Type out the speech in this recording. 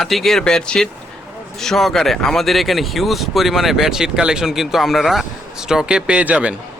বাটিকের বেডশিট সহকারে আমাদের এখানে হিউজ পরিমাণে বেডশিট কালেকশন কিন্তু আপনারা স্টকে পেয়ে যাবেন।